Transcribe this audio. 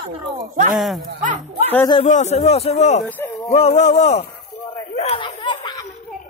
Saya bo, saya bo, saya bo. Wo, wo, wo.